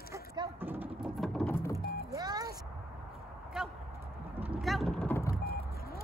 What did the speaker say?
Go. Yes. Go. Go.